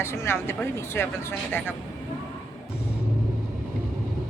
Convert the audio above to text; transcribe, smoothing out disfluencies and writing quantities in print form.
আমি নামতে পারি, নিশ্চয়ই আপনাদের সঙ্গে দেখাবো।